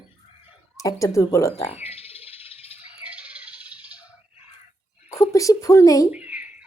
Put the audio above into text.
একটা দুর্বলতা। খুব বেশি ফুল নেই।